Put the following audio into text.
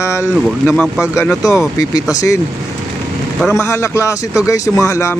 Huwag naman pag ano to, pipitasin. Parang mahal na klase to guys, yung mga halaman.